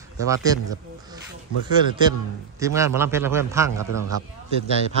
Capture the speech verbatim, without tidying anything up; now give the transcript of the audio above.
แต่ว่าเต้น เมื่อคืนนี่เต้นทีมงานหมอลำเพชรและเพื่อนพังครับพี่น้องครับเต้นใหญ่พัง